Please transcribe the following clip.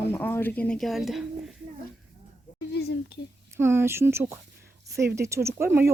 Ağrı gene geldi. Bizimki. Ha, şunu çok sevdi çocuklar ama yok.